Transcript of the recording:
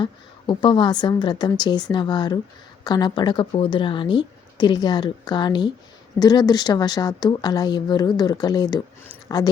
ఉపవాసం వ్రతం చేసిన వారు కనపడకపోదురా అని తిరిగారు. కానీ దురదృష్టవశాత్తు అలా ఎవ్వరూ దొరకలేదు. అదే.